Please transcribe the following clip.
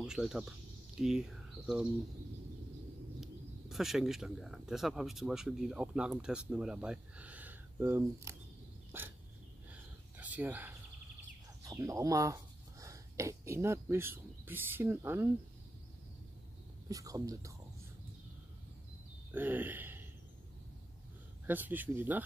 Vorgestellt habe, die verschenke ich dann gerne. Deshalb habe ich zum Beispiel die auch nach dem Testen immer dabei. Das hier vom Norma erinnert mich so ein bisschen an, ich komme nicht drauf. Hässlich wie die Nacht.